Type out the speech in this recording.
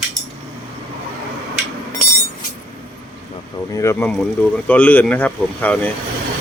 ครับคราวนี้เรามาหมุนดูมันก็ลื่นนะครับผมคราวนี้